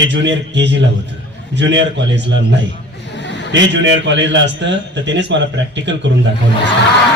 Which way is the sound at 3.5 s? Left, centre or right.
Right.